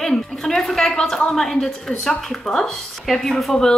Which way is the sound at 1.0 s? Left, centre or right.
Centre.